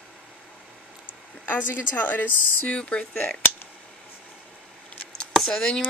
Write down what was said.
As you can tell, it is super thick. So then you